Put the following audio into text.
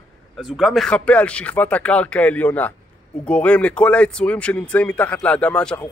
אז הוא גם מחפה על שכבת הקרקע העליונה. הוא גורם לכל היצורים שנמצאים מתחת לאדמה שאנחנו